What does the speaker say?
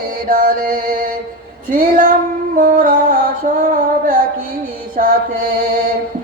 ডালে, ছিলাম মোরা সব একই সাথে।